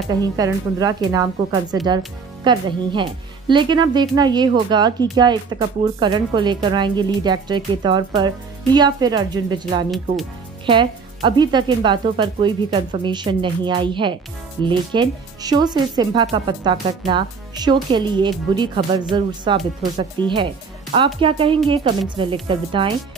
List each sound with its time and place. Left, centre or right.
0.1 s speech: centre